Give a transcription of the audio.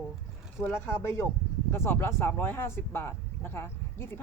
ส่วนราคาใบหยกกระสอบละ 350 บาทนะคะ